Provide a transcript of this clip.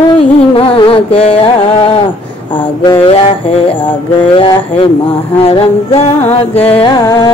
ईमान आ गया, आ गया है, आ गया है माह रमज़ान आ गया।